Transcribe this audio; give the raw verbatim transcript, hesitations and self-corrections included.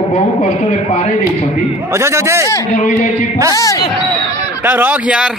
ବହୁ କଷ୍ଟରେ ପାରେଇ ଦେଇଛନ୍ତି। ଅଜୟ, ଅଜୟ। ରହିଯାଇଛି। ତା ରଖ ୟାର।